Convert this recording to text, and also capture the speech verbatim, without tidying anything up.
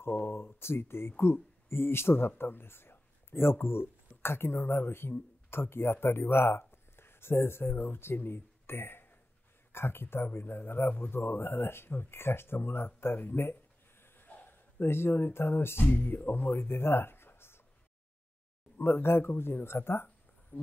こうついていくいい人だったんですよ。よく柿のなる日時あたりは先生の家に行って柿食べながら武道の話を聞かせてもらったりね、非常に楽しい思い出があります。まあ、外国人の方。